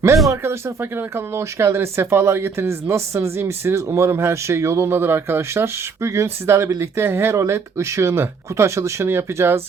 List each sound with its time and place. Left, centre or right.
0.4 s speech: right